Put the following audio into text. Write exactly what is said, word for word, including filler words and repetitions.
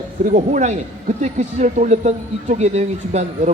그리고 호랑이, 그때 그 시절을 떠올렸던 이쪽의 내용이 준비한 여러분.